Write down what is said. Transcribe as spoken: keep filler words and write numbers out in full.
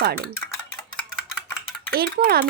পারেন। এরপর আমি।